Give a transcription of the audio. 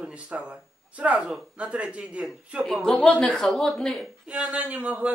Не стало. Сразу на третий день. Все И голодные, холодные. И она не могла.